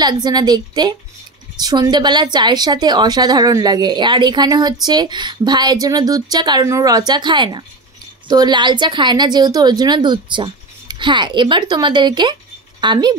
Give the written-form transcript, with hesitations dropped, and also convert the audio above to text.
লাগছে না দেখতে? সন্ধেবেলা চায়ের সাথে অসাধারণ লাগে। আর এখানে হচ্ছে ভাইয়ের জন্য দুধ চা, কারণ ও র চা খায় না, তো লাল চা খায় না যেহেতু, ওর জন্য দুধ চা। হ্যাঁ, এবার তোমাদেরকে আমি